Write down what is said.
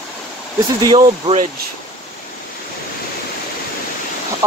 This is the old bridge.